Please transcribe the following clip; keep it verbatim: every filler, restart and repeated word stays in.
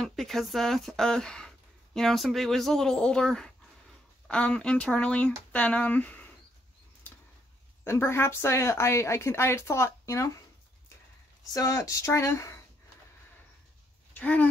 Because, uh, uh, you know, somebody was a little older, um, internally than, um, than perhaps I, I, I can, I had thought, you know? So, uh, just trying to, trying to.